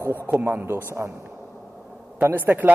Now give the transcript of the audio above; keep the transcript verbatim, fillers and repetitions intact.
Abbruchkommandos an. Dann ist der